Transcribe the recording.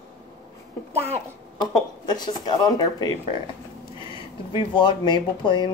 Daddy. Oh, that just got on her paper. Did we vlog Mabel playing?